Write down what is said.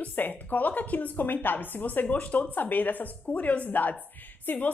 Certo. Coloca aqui nos comentários se você gostou de saber dessas curiosidades, se você